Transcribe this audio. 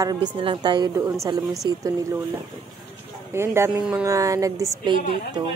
Harvest na lang tayo doon sa limonsito ni Lola. Ayan, daming mga nag-display dito.